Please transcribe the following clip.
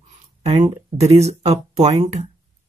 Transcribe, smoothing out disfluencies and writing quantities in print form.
And there is a point.